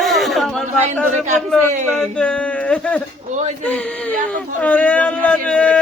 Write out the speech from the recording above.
আমার মাথার উপর লোক নাই রে। আরে আল্লাহ রে।